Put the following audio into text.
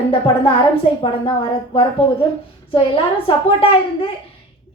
இந்த படம் தான், அறம் செய் படம் தான் வரப்போகுது. ஸோ எல்லாரும் சப்போர்ட்டாக இருந்து.